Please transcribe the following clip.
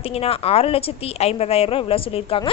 பார்த்தீங்கன்னா 6,50,000 ரூபா இவ்வளோ சொல்லியிருக்காங்க.